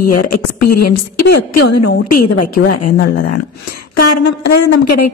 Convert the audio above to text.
Year, experience ഇവയൊക്കെ ഒന്ന് not ചെയ്ത് വയ്ക്കുക എന്നുള്ളതാണ്. കാരണം അതായത് നമുക്കിടയ്ക്ക്